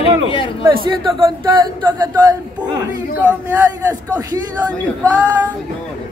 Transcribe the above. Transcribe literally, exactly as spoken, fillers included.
Me siento contento que todo el público me haya escogido, mi fan.